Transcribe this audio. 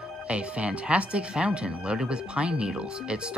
A fantastic fountain loaded with pine needles. It